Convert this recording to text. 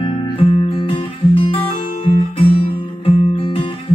(no speech)